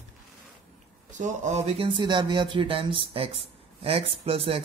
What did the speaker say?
So we can see that we have 3 times x, x plus x.